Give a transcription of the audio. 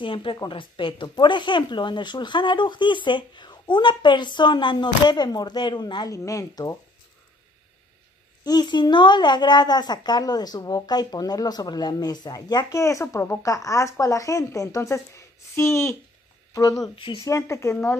Siempre con respeto. Por ejemplo, en el Shulchan Aruch dice, una persona no debe morder un alimento y si no le agrada sacarlo de su boca y ponerlo sobre la mesa, ya que eso provoca asco a la gente. Entonces, si siente que no